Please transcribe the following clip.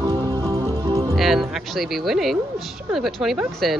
And actually be winning. She only put 20 bucks in.